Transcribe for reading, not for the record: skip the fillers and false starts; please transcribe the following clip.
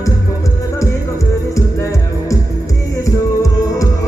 ปรบมือเท่านี้ก็คือที่สุดแล้ว ที่สุด